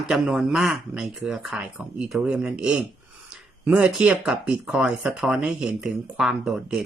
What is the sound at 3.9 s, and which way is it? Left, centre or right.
Speech, centre.